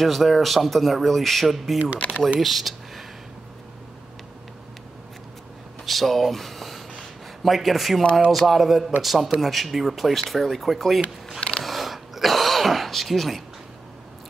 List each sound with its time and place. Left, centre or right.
0.0 s speech: centre
2.0 s speech: left
2.4 s a sound: centre
5.9 s speech: centre
11.6 s throat clearing: centre